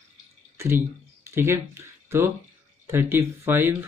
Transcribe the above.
3, ठीक है। तो 35।